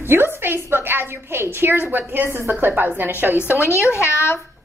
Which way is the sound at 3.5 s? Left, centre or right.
Left.